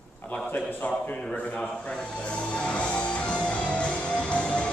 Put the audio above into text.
I'd like to take this opportunity to recognize the training staff.